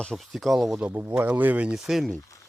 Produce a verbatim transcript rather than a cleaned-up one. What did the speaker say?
Щоб стікала вода, бо буває ливень і сильний.